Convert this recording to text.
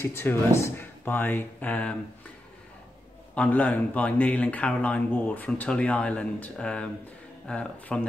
To us by on loan by Neil and Caroline Ward from Tully Island, from